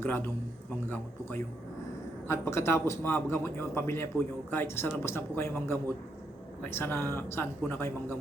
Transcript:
Gradong manggagamot po kayo. At pagkatapos magamot nyo ang pamilya po nyo, kahit sa labas na po kayo manggamot, kahit saan po na kayo manggamot.